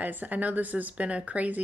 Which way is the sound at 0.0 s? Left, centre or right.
Right.